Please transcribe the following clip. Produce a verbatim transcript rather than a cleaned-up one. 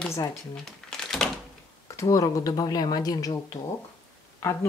Обязательно. К творогу добавляем один желток, одну